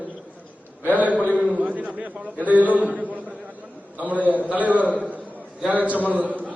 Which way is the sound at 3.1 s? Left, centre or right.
Right.